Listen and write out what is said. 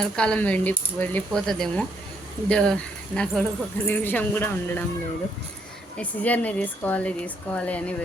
కాలం వెళ్ళిపోతుందేమో. నా కొడుకు ఒక నిమిషం కూడా ఉండడం లేదు. ఈ సిజర్ని తీసుకోవాలి తీసుకోవాలి అని.